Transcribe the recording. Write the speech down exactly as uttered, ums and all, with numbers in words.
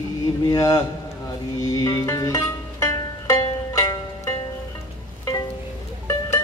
メアリ。